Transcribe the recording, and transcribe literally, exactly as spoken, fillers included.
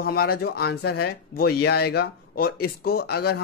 हमारा जो आंसर है वो ये आएगा। और इसको अगर हम